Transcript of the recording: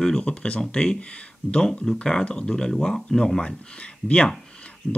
Le représenter dans le cadre de la loi normale. Bien.